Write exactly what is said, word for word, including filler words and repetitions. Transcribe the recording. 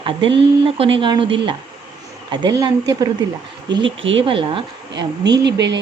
ಅದೆಲ್ಲ ಕೊನೆಗಾಣುವುದಿಲ್ಲ, ಅದೆಲ್ಲ ಅಂತ್ಯ ಬರುವುದಿಲ್ಲ. ಇಲ್ಲಿ ಕೇವಲ ನೀಲಿ ಬೆಳೆ.